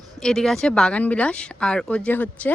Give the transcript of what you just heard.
এদিকে আছে বাগান বিলাস, আর ও যে হচ্ছে।